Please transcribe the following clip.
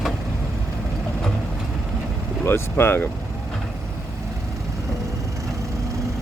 115ครับ